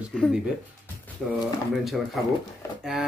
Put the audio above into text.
গুলো দিবে, তো আমরা ইনশাল্লাহ খাবো।